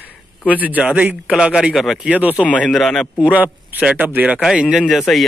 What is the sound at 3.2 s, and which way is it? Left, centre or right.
Speech, right.